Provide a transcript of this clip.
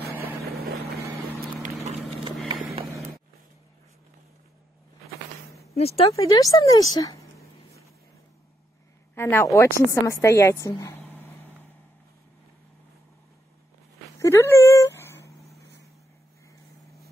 Ну что, пойдешь со мной еще? Она очень самостоятельная. Фирули!